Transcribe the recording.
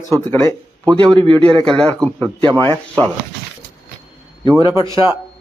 സുഹൃത്തുക്കളെ, പുതിയ ഒരു വീഡിയോയിലേക്ക് എല്ലാവർക്കും ഹൃദ്യമായ സ്വാഗതം. ന്യൂനപക്ഷ